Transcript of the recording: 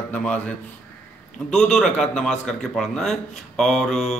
नमाज है, दो दो रकात नमाज करके पढ़ना है। और।